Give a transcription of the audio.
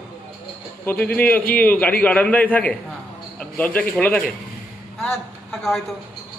প্রতিদিনই কি গাড়ি বারান্দায় থাকে? হ্যাঁ। আর দরজা কি খোলা থাকে? হ্যাঁ, থাকে হয়তো।